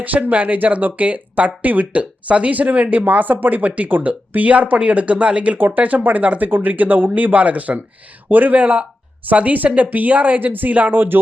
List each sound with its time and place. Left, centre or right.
0.0 s speech: right
5.5 s speech: right
5.8 s speech: right
8.5 s speech: right